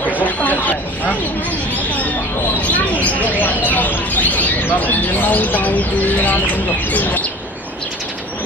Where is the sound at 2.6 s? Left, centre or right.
Left.